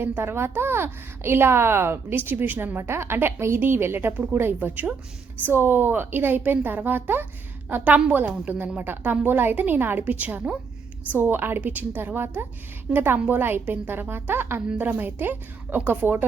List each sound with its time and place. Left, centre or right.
0.0 s a woman's voice: right
8.4 s speech: right
10.0 s a woman's voice: right